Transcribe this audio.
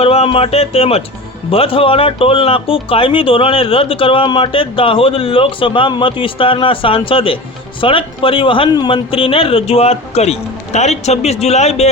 કરવા માટે તેમજ ભથવાડા ટોલ નાકું કાયમી ધોરણે રદ કરવા માટે દાહોદ લોકસભા મત વિસ્તારના સાંસદે સડક પરિવહન મંત્રીને રજૂઆત કરી. તારીખ 26 જુલાઈ.